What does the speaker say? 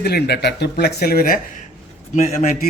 ഇതിലുണ്ട് കേട്ടോ. XXL വരെ മെറ്റീരിയൽ.